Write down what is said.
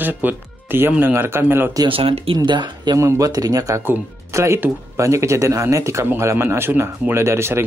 Tersebut, dia mendengarkan melodi yang sangat indah yang membuat dirinya kagum. Setelah itu, banyak kejadian aneh di kampung halaman Asuna, mulai dari sering